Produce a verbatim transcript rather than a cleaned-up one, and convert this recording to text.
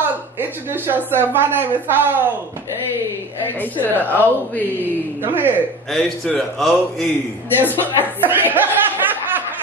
Introduce yourself. My name is Ho. Hey, H, H to the O V. Go ahead. H to the O E. That's what I said.